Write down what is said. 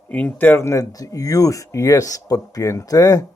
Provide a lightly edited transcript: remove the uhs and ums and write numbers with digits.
Internet już jest podpięty.